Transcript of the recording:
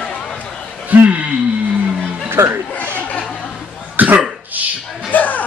Courage. Courage.